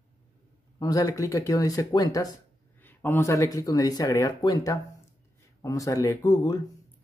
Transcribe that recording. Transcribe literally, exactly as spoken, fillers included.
Vamos a darle clic aquí donde dice cuentas. Vamos a darle clic donde dice agregar cuenta. Vamos a darle Google.